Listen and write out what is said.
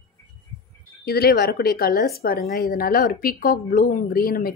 இதிலே வரக்கூடிய கலர்ஸ் பாருங்கள். இது நல்லா ஒரு பீகாக் ப்ளூவும் க்ரீனும்.